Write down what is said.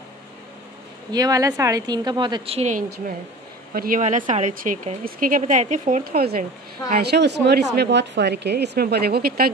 ये वाला 3.5 का बहुत अच्छी रेंज में है और ये वाला 6.5 का है। इसके क्या बताए थे? 4000। हाँ, आयशा उसमें और इसमें बहुत फ़र्क है। इसमें देखो कितना।